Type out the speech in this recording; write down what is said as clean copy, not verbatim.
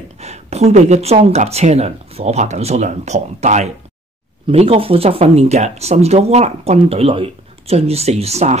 配備嘅裝甲車輛、火炮等數量龐大。美國負責訓練嘅12個烏克蘭軍隊旅將於4月30